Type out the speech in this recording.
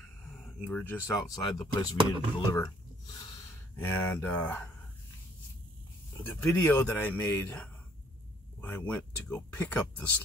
We're just outside the place we needed to deliver. And the video that I made when I went to go pick up this